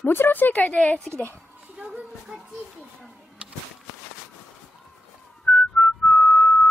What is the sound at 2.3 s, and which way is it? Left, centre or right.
Speech, centre.